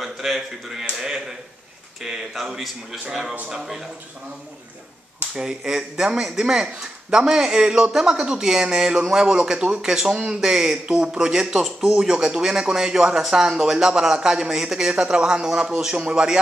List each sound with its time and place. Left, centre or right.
0.0 s speech: centre
2.0 s speech: centre
5.3 s speech: centre